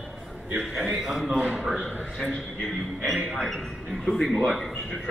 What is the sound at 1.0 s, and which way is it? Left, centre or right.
Speech, centre.